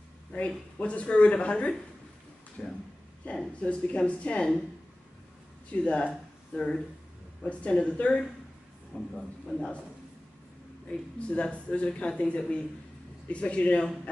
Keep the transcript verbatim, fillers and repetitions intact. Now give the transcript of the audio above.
Right? What's the square root of a hundred? Ten. ten. So this becomes ten to the third. What's ten to the third? One thousand. one thousand. Right? So that's, those are the kind of things that we expect you to know.